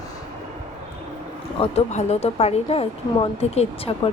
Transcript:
অত ভালো তো পারি না, মন থেকে ইচ্ছা করে।